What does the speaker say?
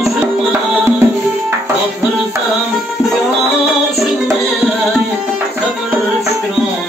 Boqirsam yoshingni sabr shukron.